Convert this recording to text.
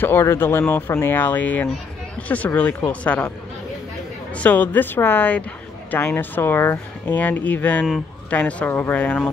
To order the limo from the alley, and it's just a really cool setup. So this ride, Dinosaur, and even Dinosaur over at Animal